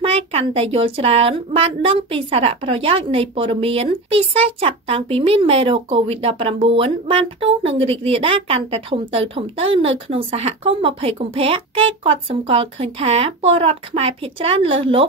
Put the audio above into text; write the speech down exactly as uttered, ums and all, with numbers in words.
ខ្មែរកាន់តែយល់ច្រើន បានដឹងពីសារៈប្រយោជន៍នៃព័ត៌មាន ពិសេសចាប់តាំងពីមានមេរោគកូវីដដប់ប្រាំបួនបានផ្ទុះនិងរីករាលដាលកាន់តែធំទៅធំទៅនៅក្នុងសហគមន៍ម្ភៃកុម្ភៈ គេកត់សម្គាល់ឃើញថាពលរដ្ឋខ្មែរភាគច្រើនលើសលប់។